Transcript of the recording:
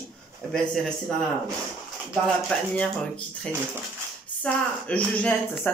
Eh ben, c'est resté dans la panière qui traînait, quoi. Ça, je jette, ça.